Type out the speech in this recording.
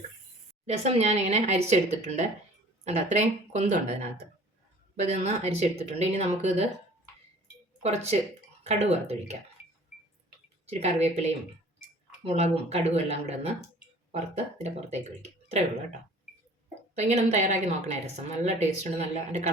രസം ഞാനിങ്ങനെ അരിച്ചെടുത്തിട്ടുണ്ട്. അത് അത്രയും കൊന്തുണ്ട് അതിനകത്ത്. അപ്പോൾ ഇതൊന്ന് അരിച്ചെടുത്തിട്ടുണ്ട്. ഇനി നമുക്കിത് കുറച്ച് കടുക് വറുത്തൊഴിക്കാം. ഇച്ചിരി കറിവേപ്പിലയും മുളകും കടുകും എല്ലാം കൂടെ ഒന്ന് വറുത്ത് ഇതിന്റെ പുറത്തേക്ക് ഒഴിക്കാം. ഇത്രയേ ഉള്ളൂ കേട്ടോ. അപ്പോൾ ഇങ്ങനെ ഒന്ന് തയ്യാറാക്കി നോക്കണേ. രസം നല്ല ടേസ്റ്റുണ്ട്. നല്ല അതിന്റെ.